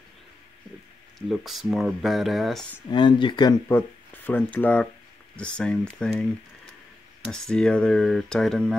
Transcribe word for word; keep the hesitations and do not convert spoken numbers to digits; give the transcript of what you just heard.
It looks more badass. And you can put Flintlock, the same thing as the other Titan.